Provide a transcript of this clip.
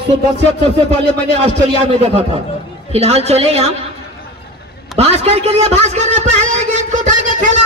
दहशत सबसे पहले मैंने ऑस्ट्रेलिया में देखा था। फिलहाल चले यहाँ भास्कर के लिए, भास्कर ने पहले गेंद को उठा के खेला।